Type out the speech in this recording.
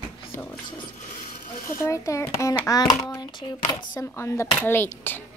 So let's just put it right there, and I'm going to put some on the plate.